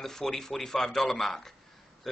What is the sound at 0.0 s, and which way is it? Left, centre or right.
Speech, centre.